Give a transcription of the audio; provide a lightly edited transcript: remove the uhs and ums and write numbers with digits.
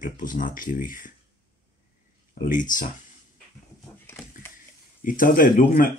Prepoznatljivih lica. I tada je dugme.